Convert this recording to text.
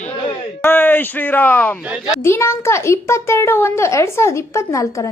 ಜೈ ಶ್ರೀರಾಮ್. ದಿನಾಂಕ 22-1-2024.